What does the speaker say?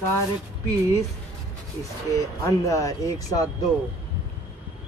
सारे पीस इसके अंदर एक साथ दो।